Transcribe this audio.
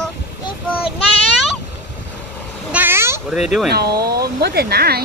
3, 4, 9, 9. What are they doing? No, more than 9.